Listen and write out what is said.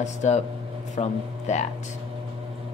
Messed up from that.